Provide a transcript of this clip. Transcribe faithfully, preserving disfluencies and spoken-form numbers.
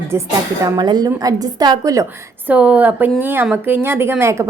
Adjust ആക്കിയിട്ട് നമ്മളെല്ലാം adjust ആക്കുമല്ലോ. So അപ്പം ഇനി നമുക്ക് ഇനി അധികം മേക്കപ്പ്.